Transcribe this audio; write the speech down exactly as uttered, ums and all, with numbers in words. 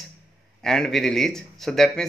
and we release. So that means